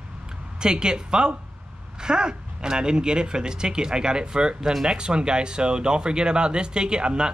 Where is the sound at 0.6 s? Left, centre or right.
Right.